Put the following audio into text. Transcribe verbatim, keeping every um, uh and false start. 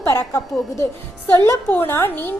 பிறக்க போகுது. சொல்ல போனா நீண்ட.